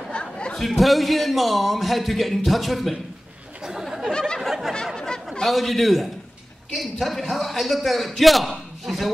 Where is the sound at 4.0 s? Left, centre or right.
Centre.